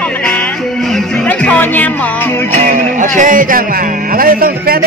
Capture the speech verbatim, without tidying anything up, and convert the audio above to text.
ធម្មតាតែឈរញ៉ាំហ្មង។ អូខេ ចឹងបាទ ឥឡូវសូមស្ពះ។